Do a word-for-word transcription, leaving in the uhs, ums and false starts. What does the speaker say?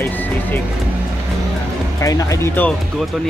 Sisig. Kain na kayo dito. Goto ni.